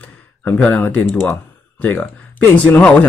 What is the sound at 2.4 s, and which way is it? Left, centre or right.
Speech, left.